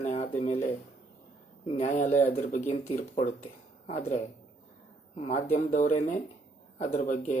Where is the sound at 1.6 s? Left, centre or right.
Left.